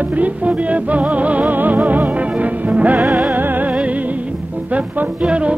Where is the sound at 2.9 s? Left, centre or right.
Centre.